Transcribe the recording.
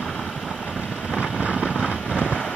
(no speech)